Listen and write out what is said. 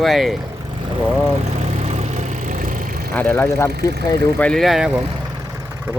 ด้วยครับผม เดี๋ยวเราจะทำคลิปให้ดูไปเรื่อยๆนะครับผม